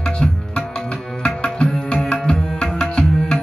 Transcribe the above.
छंगु धइगु।